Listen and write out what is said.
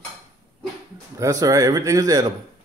That's all right. Everything is edible.